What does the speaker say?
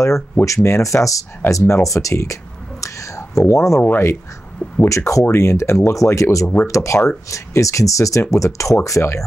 Which manifests as metal fatigue. The one on the right, which accordioned and looked like it was ripped apart, is consistent with a torque failure.